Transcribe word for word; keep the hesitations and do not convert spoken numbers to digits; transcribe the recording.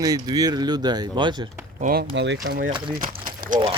Двір людей. Бачиш? О, малиха моя приїхала.